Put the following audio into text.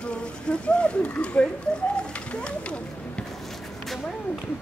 Je sais pas, c'est pas une semaine.